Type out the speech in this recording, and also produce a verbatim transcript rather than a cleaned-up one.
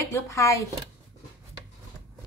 หรือพาย